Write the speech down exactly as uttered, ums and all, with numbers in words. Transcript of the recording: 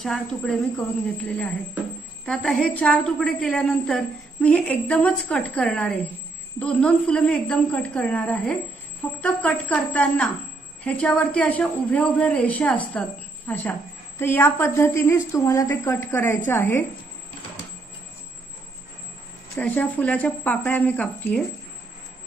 चार तुकडे मी करून घेतलेले आहेत. तर आता हे चार तुकडे केल्यानंतर मी हे एकदमच कट करणार आहे. दोन दोन फुलं मी एकदम कट करणार आहे. फक्त कट करताना ह्याच्यावरती अशा उभ्या उभ्या रेषा असतात अशा, तर या पद्धतीनेच तुम्हाला ते कट करायचं आहे. त्याच्या फुलाच्या पाकळ्या मी कापतीये.